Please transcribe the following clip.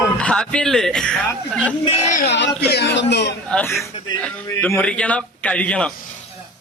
Happy അല്ലേ? പിന്നെ ഹാപ്പിയാണെന്നോ? ഇത് മുറിക്കണം, കഴിക്കണം.